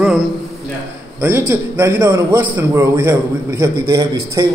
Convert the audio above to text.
Room. Yeah. Now you know, in the Western world, they have these tables.